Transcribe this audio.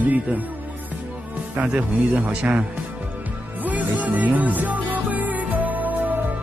绿灯，但这红绿灯好像没什么用。